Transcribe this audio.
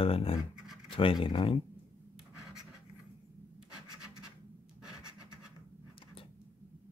And 29.